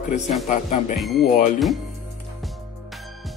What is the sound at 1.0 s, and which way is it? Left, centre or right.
Speech, centre.